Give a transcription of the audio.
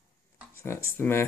So that's the